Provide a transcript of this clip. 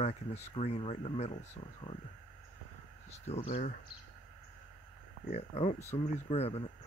Crack in the screen right in the middle, so it's hard to. Is it still there? Yeah. Oh, somebody's grabbing it.